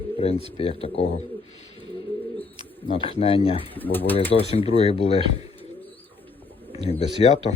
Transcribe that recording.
В принципі, як такого натхнення, бо були зовсім другі були якби свято.